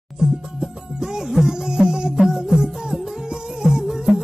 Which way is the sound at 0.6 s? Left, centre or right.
Centre.